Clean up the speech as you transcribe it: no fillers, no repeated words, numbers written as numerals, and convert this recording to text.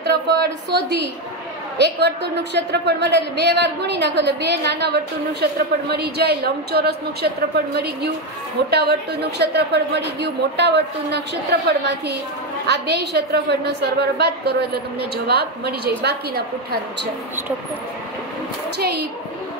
ક્ષેત્રફળ શોધી એક વર્તુળનું ક્ષેત્રફળ મળે એટલે બે વાર ગુણી નાખો એટલે બે નાના વર્તુળનું ક્ષેત્રફળ મળી જાય. લંબચોરસનું ક્ષેત્રફળ મળી ગયું, મોટા વર્તુળનું ક્ષેત્રફળ મળી ગયું. મોટા વર્તુળના ક્ષેત્રફળમાંથી આ બે ક્ષેત્રફળનો સરવાળો બાદ કરો એટલે તમને જવાબ મળી જાય. બાકીના પુઠ્ઠાનું છે એ.